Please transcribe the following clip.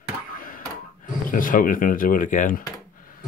Just hope it's going to do it again.